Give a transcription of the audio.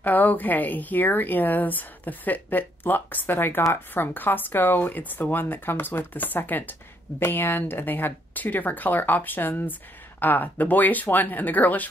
Okay, here is the Fitbit Luxe that I got from Costco. It's the one that comes with the second band, and they had two different color options, the boyish one and the girlish.